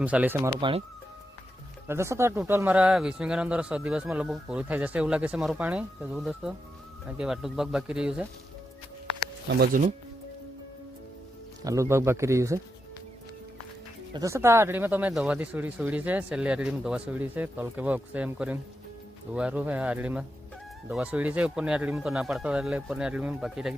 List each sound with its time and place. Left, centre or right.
0.0 s speech: centre
1.9 s speech: centre
9.5 s speech: right
11.6 s speech: centre
14.1 s speech: centre